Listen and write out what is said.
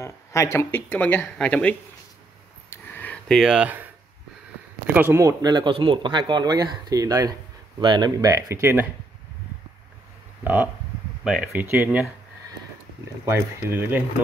200X các bác nhé, 200X. Thì cái con số 1, đây là con số 1 có hai con các bác nhé. Thì đây này, về nó bị bẻ phía trên này. Đó, bẻ phía trên nhé. Để quay phía dưới lên.